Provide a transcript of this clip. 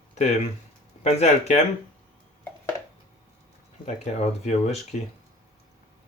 Tym pędzelkiem. Takie o dwie łyżki.